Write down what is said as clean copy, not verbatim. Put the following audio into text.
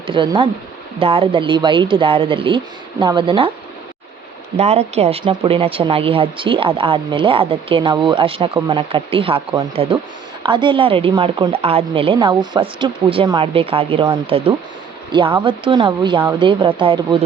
ಇಟ್ಟಿರೋದನ್ನ ದಾರದಲ್ಲಿ, white ದಾರದಲ್ಲಿ ನಾವು ಅದನ್ನು ದಾರಕ್ಕೆ ಅರಿಶಿನ ಪುಡಿನ ಚೆನ್ನಾಗಿ ಹಚ್ಚಿ, ಅದಾದಮೇಲೆ ಅದಕ್ಕೆ ನಾವು ಅರಿಶಿನ ಕೊಂಬನ್ನು ಕಟ್ಟಿ ಹಾಕುವಂಥದ್ದು. ಅದೆಲ್ಲ ರೆಡಿ ಮಾಡ್ಕೊಂಡು ಆದಮೇಲೆ ನಾವು ಫಸ್ಟು ಪೂಜೆ ಮಾಡಬೇಕಾಗಿರೋ ಅಂಥದ್ದು, ಯಾವತ್ತೂ ನಾವು ಯಾವುದೇ ವ್ರತ ಇರ್ಬೋದು.